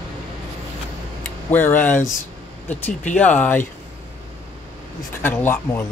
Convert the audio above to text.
Whereas the TPI, he's got a lot more